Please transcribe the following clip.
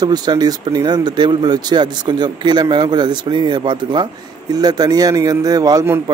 Table stand use பண்ணிங்கன்னா இந்த table மேலே வச்சு அட்ஜஸ்ட் கொஞ்சம் கீழே மேலே கொஞ்சம் அட்ஜஸ்ட் பண்ணி நீங்கள் பார்த்துக்கலாம். இல்லை தனியாக நீங்கள் வந்து வால் மவுண்ட்.